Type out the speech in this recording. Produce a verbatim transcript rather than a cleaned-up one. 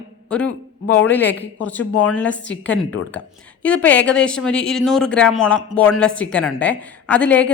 ഒരു ബൗളിലേക്ക് കുറച്ച് ബോൺലെസ് ചിക്കൻ ഇട്ട് കൊടുക്കാം. ഇതിപ്പോൾ ഏകദേശം ഒരു ഇരുന്നൂറ് ഗ്രാമോളം ബോൺലെസ് ചിക്കൻ ഉണ്ട്. അതിലേക്ക്.